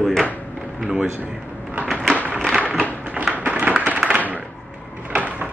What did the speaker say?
Really noisy. All right.